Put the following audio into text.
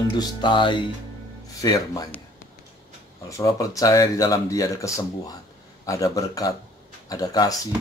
Mendustai firman-Nya. Kalau saudara percaya di dalam Dia ada kesembuhan, ada berkat, ada kasih,